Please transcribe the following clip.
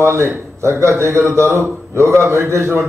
చక్కగా చేయగలుగుతారు. యోగా, మెడిటేషన్ వంటి